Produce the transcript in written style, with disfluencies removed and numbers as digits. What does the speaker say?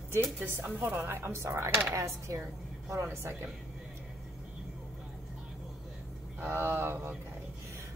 Did this, hold on, I'm sorry, I gotta ask here. Hold on a second. Oh, okay.